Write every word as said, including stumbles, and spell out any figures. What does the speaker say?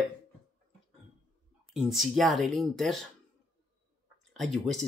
Insidiare l'Inter? Aiuto, questi.